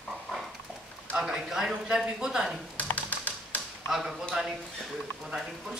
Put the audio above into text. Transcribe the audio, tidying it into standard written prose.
Aga ikka ainult läbi kodaniku. Aga kodanik on.